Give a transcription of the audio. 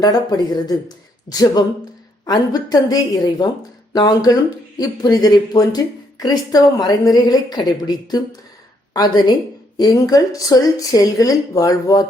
கொண்டாடப்படுகிறது. ஜெபம். அன்பு தந்தை இறைவா, நாங்களும் இப்புனிதரை போன்று கிறிஸ்தவ மறைநிலைகளை கடைபிடித்து அதனை எங்கள் சொல் செயல்களில் வாழ்வாக்கி.